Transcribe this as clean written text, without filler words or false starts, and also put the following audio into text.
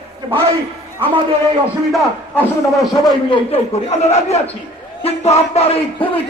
ভাই, আমাদের এই অসুবিধা, আসলে আমরা সবাই মিলে এটাই করি, আমরা রাজি আছি। কিন্তু আপনার এই ভূমিকা।